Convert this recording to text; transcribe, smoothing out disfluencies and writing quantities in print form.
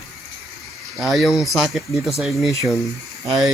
Yung socket dito sa ignition ay